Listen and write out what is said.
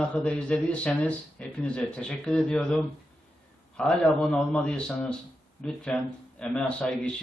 Kadar izlediyseniz hepinize teşekkür ediyorum. Hala abone olmadıysanız lütfen emeğe saygı için.